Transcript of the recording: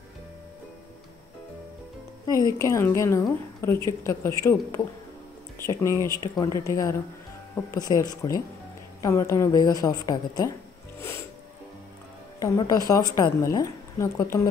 ಇದಕ್ಕೆ ಹಾಗೆ ನಾವು ರುಚಿಗೆ ತಕ್ಕಷ್ಟು ಉಪ್ಪು, ಚಟ್ನಿಗೆ ಎಷ್ಟು ಕ್ವಾಂಟಿಟಿಗಾರು ಉಪ್ಪು ಸೇರಿಸ್ಕೊಳ್ಳಿ. ಟೊಮೆಟೊನೂ ಬೇಗ ಸಾಫ್ಟ್ ಆಗುತ್ತೆ. ಟೊಮೆಟೊ ಸಾಫ್ಟ್ ಆದಮೇಲೆ ನಾವು ಕೊತ್ತಂಬರಿ.